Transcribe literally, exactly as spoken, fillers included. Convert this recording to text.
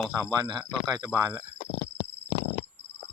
องสามวันนะฮะก็ใกล้จะบานแล้ว